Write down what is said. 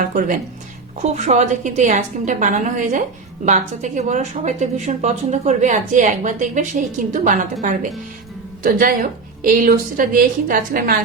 করবেন। খুব সহজে কিন্তু এই আইসক্রিমটা বানানো হয়ে যায়। বাচ্চা থেকে বড় সবাই তো ভীষণ পছন্দ করবে, আর যে একবার দেখবে সেই কিন্তু বানাতে পারবে। তো যাই হোক, এই লস্যিটা দিয়েই কিন্তু আজকে আমি।